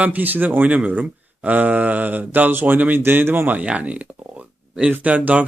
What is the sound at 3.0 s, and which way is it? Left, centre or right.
Speech, right.